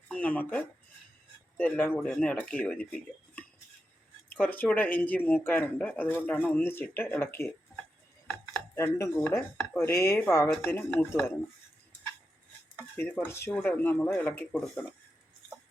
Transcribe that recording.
നമുക്ക് ഇതെല്ലാം കൂടി ഒന്ന് ഇളക്കി യോജിപ്പിക്കാം. കുറച്ചുകൂടെ ഇഞ്ചി മൂക്കാനുണ്ട്, അതുകൊണ്ടാണ് ഒന്നിച്ചിട്ട് ഇളക്കിയത്. രണ്ടും കൂടെ ഒരേ പാകത്തിന് മൂത്ത് വരണം. ഇത് കുറച്ചുകൂടെ ഒന്ന് നമ്മൾ ഇളക്കി കൊടുക്കണം.